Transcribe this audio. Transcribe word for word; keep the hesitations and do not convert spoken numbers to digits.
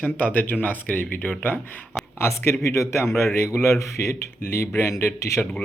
তাদের জন্য আজকের এই ভিডিওটা। আজকের ভিডিওতে আমরা রেগুলার ফিট লি ব্র্যান্ডের টি শার্টগুলো।